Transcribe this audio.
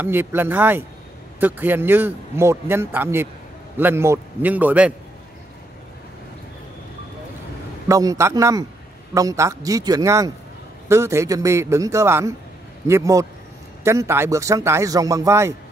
Nhịp lần 2 thực hiện như 1 x 8 nhịp lần 1 nhưng đổi bên. Động tác 5, động tác di chuyển ngang. Tư thế chuẩn bị đứng cơ bản. Nhịp 1, chân trái bước sang trái rộng bằng vai.